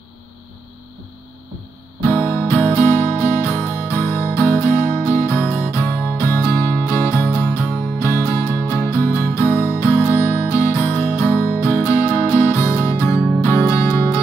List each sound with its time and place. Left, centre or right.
2.0 s guitar: left
2.8 s music: left
10.8 s music: left